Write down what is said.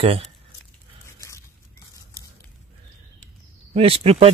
Ну, если.